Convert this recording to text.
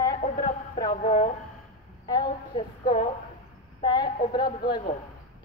Obrat vpravo, L přeskok, P obrat vlevo.